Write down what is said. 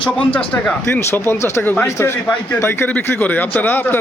350 টাকা। 350 টাকা গুলিস্তান। পাইকারি, পাইকারি। পাইকারি বিক্রি করে আপনারা।